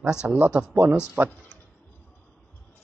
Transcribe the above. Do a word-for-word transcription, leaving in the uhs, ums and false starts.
That's a lot of bonus, but